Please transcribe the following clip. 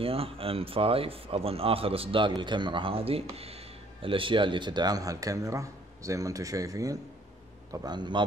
M5، أظن آخر إصدار للكاميرا هذه. الأشياء اللي تدعمها الكاميرا زي ما أنتم شايفين، طبعا ما.